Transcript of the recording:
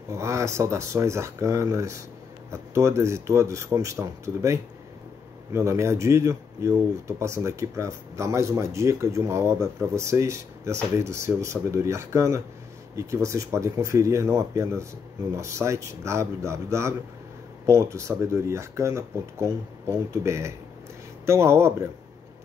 Olá, saudações arcanas a todas e todos, como estão? Tudo bem? Meu nome é Adílio e eu estou passando aqui para dar mais uma dica de uma obra para vocês, dessa vez do selo Sabedoria Arcana, e que vocês podem conferir não apenas no nosso site www.sabedoriaarcana.com.br. Então a obra